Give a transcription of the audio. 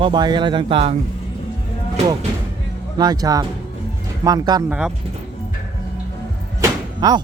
ผ้าใบอะไรต่างๆ พวก หน้าฉาก ม่านกั้นนะครับ เอา